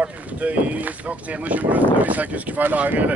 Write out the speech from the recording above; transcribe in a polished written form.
Vært ute i straks 21 minutter, hvis jeg ikke husker feil. Er.